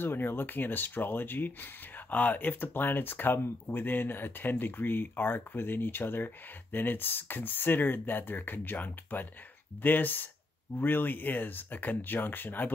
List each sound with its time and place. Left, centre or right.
0.0 s speech: left